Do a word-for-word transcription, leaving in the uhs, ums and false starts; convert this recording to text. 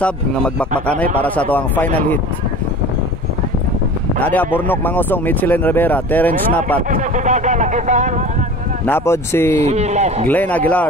Sab nga magbakbakanay para sa atoang final hit. Nadia Burnok Mangosong, Michelin Rivera, Terence Napat. Napod si Glenn Aguilar.